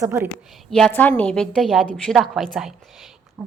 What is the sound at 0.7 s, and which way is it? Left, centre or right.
A woman's voice, centre.